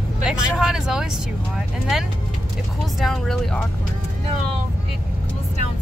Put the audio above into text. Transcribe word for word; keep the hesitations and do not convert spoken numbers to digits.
But extra hot is always too hot, and then it cools down really awkward. No, it cools down.